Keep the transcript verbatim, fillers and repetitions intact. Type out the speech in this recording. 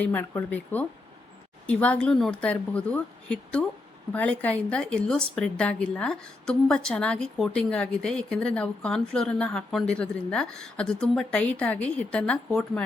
ಮಾಡ್ಕೊಳ್ಬೇಕು. ಇವಾಗಲೂ ನೋಡ್ತಾ ಇರಬಹುದು, ಹಿಟ್ಟು ಬಾಳೆಕಾಯಿಂದ ಎಲ್ಲೂ ಸ್ಪ್ರೆಡ್ ಆಗಿಲ್ಲ, ತುಂಬ ಚೆನ್ನಾಗಿ ಕೋಟಿಂಗ್ ಆಗಿದೆ. ಏಕೆಂದರೆ ನಾವು ಕಾರ್ನ್ಫ್ಲೋರನ್ನು ಹಾಕ್ಕೊಂಡಿರೋದ್ರಿಂದ ಅದು ತುಂಬ ಟೈಟಾಗಿ ಹಿಟ್ಟನ್ನು ಕೋಟ್ ಮಾಡಿ.